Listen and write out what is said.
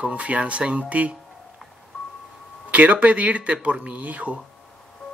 Confianza en ti. Quiero pedirte por mi hijo.